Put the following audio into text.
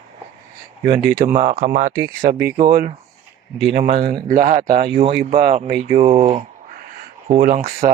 Yun dito mga kamatik sa Bicol, hindi naman lahat ha, yung iba medyo kulang sa